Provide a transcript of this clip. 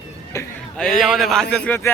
আর এই আমাদের ভার্সেস করতে।